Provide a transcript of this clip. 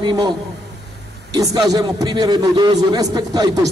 Iskažemo primjerenu dozu respekta i poštovanja.